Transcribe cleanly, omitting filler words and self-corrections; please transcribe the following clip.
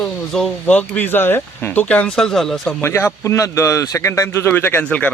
जो वर्क विजा आहे तो कॅन्सल झाला समर. म्हणजे हा पुन्हा सेकंड टाइम तुझा विजा कॅन्सल.